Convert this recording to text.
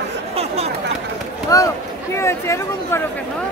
ও কি হয়েছে, এরকম করো কেন?